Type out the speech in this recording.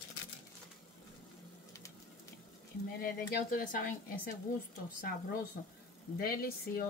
Y mire, ya ustedes saben ese gusto sabroso, delicioso.